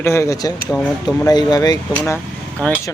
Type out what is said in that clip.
হয়ে গেছে। তো তোমরা এইভাবেই তোমরা কানেকশন।